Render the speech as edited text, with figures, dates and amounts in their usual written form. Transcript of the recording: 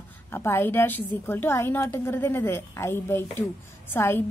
அப்போ I dash is equal to I நாட்டுங்கிறது என்னது? I by 2. So I.